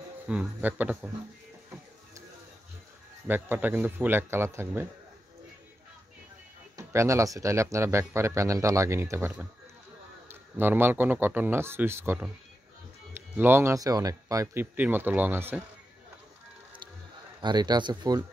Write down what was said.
ব্যাকপাটা খোল। ব্যাকপাটা কিন্তু ফুল এক কালার থাকবে। প্যানেল আছে, চাইলে আপনারা ব্যাকপারে প্যানেলটা লাগিয়ে নিতে পারবেন। নর্মাল কোনো কটন না, Swiss cotton. Long আছে অনেক, প্রায় 50-র মতো লং আছে। আর এটা আছে ফুল।